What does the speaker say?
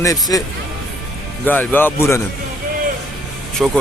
Hepsi galiba buranın. Çok.